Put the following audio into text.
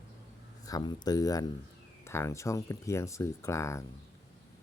คำเตือน ทางช่องเป็นเพียงสื่อกลาง